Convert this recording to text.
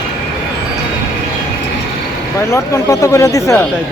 ভাই লটকন কত করে দিছে?